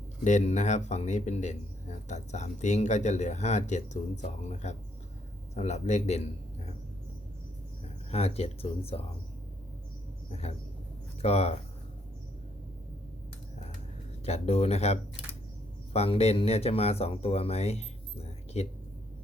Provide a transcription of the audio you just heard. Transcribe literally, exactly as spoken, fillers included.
เด่นนะครับ ฝั่งนี้เป็นเด่นนะตัด สาม ทิ้งก็จะเหลือ ห้า เจ็ด ศูนย์ สอง นะครับ สำหรับเลขเด่นนะครับ ห้า เจ็ด ศูนย์ สอง นะครับ ก็ จัดดูนะครับ ฝั่งเด่นเนี่ยจะมา สอง ตัวไหมนะคิด